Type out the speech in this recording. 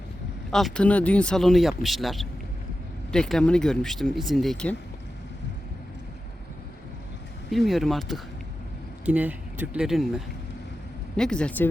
Altını düğün salonu yapmışlar. Reklamını görmüştüm izindeyken. Bilmiyorum artık yine Türklerin mi? Ne güzel.